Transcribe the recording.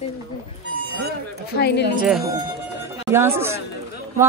Finally. जय हो। यहाँ से।